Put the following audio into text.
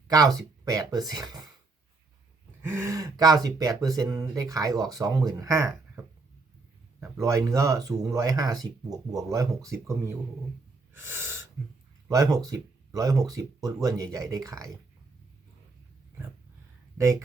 98% 98%ได้ขายออก25,000นะครับ รอยเนื้อสูง150บวกบวก160ก็มีโอ้โห160 160อ้วนๆใหญ่ ๆ ได้ขาย นะครับ ได้